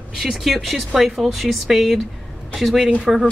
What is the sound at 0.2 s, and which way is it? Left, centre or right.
Speech, centre.